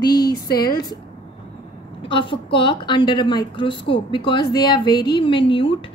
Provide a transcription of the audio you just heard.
The cells of a cork under a microscope because they are very minute.